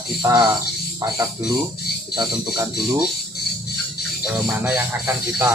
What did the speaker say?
Kita pangkas dulu, kita tentukan dulu mana yang akan kita.